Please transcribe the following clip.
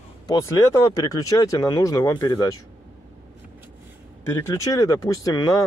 После этого переключаете на нужную вам передачу. Переключили, допустим, на